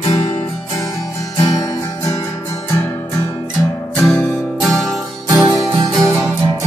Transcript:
(no speech)